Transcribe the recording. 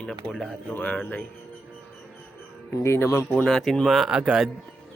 Na po lahat ng anay. Hindi naman po natin maagad.